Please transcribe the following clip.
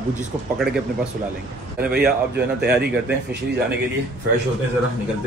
वो जिसको पकड़ के अपने पास सुला लेंगे। अरे भैया अब जो है ना तैयारी करते हैं फिशरी जाने के लिए, फ्रेश होते हैं ज़रा, निकलते।